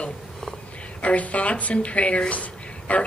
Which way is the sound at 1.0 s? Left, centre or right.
Left.